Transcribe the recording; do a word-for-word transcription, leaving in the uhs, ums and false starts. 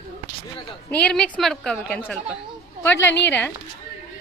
ನೀರು ಮಿಕ್ಸ್ ಮಾಡ್ಕೋಬೇಕೇನು ಸ್ವಲ್ಪ? ಕೊಡ್ಲಾ ನೀರ?